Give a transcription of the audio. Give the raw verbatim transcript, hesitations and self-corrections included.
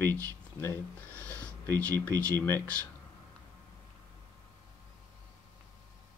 V G, V G P G mix.